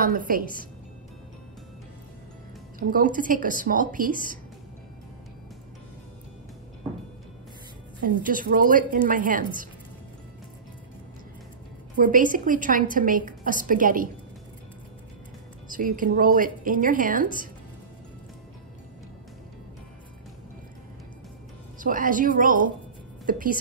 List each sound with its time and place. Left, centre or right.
0.0 s a woman's voice: right
2.9 s a woman's voice: right
8.0 s a woman's voice: right
12.0 s a woman's voice: right
15.7 s a woman's voice: right
21.7 s a woman's voice: right